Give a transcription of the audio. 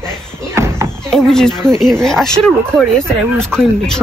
And we just put it. I should have recorded yesterday. We was cleaning the truck.